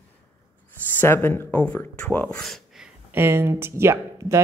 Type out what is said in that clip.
7 over 12. And yeah, that